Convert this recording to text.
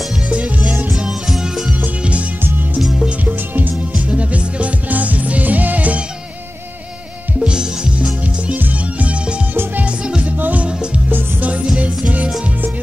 Eu quero tanto. Toda vez que eu olho pra você, um beijo é muito pouco, um sonho de desejo.